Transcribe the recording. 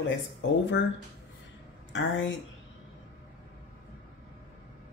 That's over. All right.